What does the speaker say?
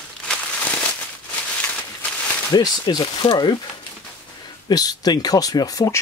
This is a probe. This thing cost me a fortune.